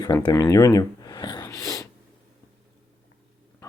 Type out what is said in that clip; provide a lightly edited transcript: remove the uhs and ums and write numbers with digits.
антиміньйонів.